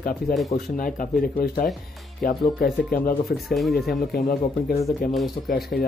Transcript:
काफ़ी सारे क्वेश्चन आए, काफ़ी रिक्वेस्ट आए कि आप लोग कैसे कैमरा को फिक्स करेंगे। जैसे हम लोग कैमरा को ओपन करते हैं तो कैमरा दोस्तों क्रैश कर।